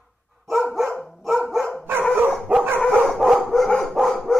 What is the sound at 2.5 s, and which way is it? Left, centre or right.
Dog, right.